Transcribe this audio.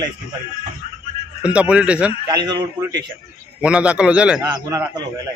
है इसके ऊपर। कोणता police station? 40 road police station. गुन्हा दाखल हो झालाय? हाँ, गुना दाखल हो गया।